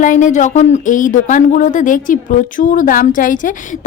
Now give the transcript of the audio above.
অনলাইনে যখন এই দোকানগুলোতে দেখছি প্রচুর দাম চাইছে।